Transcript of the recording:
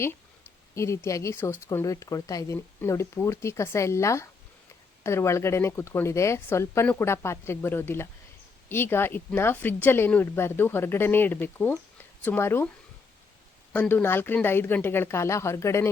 ಈ ರೀತಿಯಾಗಿ ಸೋಸ್ಕೊಂಡು ಇಟ್ಕೊಳ್ತಾ ಇದ್ದೀನಿ. ನೋಡಿ, ಪೂರ್ತಿ ಕಸ ಎಲ್ಲ ಅದರ ಒಳಗಡೆನೆ ಕೂತ್ಕೊಂಡಿದೆ, ಸ್ವಲ್ಪನೂ ಕೂಡ ಪಾತ್ರೆಗೆ ಬರೋದಿಲ್ಲ. ಈಗ ಇದನ್ನ ಫ್ರಿಜ್ಜಲ್ಲೇನು ಇಡಬಾರ್ದು, ಹೊರಗಡೆನೇ ಇಡಬೇಕು. ಸುಮಾರು ಒಂದು 4ರಿಂದ 5 ಗಂಟೆಗಳ ಕಾಲ ಹೊರಗಡೆನೇ.